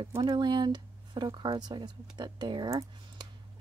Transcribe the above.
Wonderland photo card, so I guess we'll put that there.